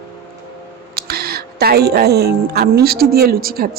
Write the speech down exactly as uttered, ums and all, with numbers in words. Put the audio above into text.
তাই মিষ্টি দিয়ে লুচি খাচ্ছি।